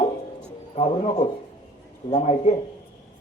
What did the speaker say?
घाबरू नकोस, तुला माहितीये.